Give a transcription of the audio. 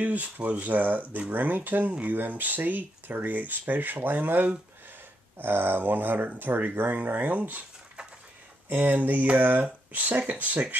Used was the Remington UMC 38 Special Ammo, 130 grain rounds. And the second 6